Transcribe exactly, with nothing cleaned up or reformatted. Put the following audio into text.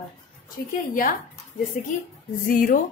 ठीक है, या जैसे कि जीरो।